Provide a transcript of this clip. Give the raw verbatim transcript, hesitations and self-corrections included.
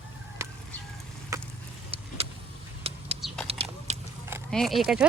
เอกชน.